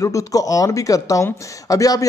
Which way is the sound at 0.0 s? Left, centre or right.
Left.